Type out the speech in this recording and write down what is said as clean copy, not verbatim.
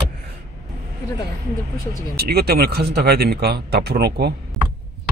이러다가 핸들 부셔지겠네. 이것 때문에 카센터 가야 됩니까? 다 풀어놓고?